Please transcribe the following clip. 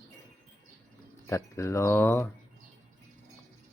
Tatlo.